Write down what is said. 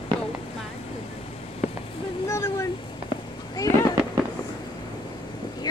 Oh my goodness. There's another one. Yeah.